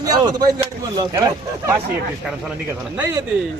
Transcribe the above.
मी असतो तर बैलगाडीत म्हणलो असतो. हे बघ, 521 कारण चला निघा चला. नाही येते.